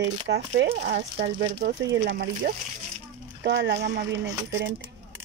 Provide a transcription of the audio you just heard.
El café hasta el verdoso y el amarillo. Toda la gama viene diferente.